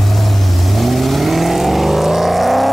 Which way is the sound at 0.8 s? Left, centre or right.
Centre.